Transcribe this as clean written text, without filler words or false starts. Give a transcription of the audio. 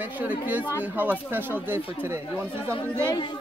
Make sure the kids have a special day for today. You want to see something, Dave?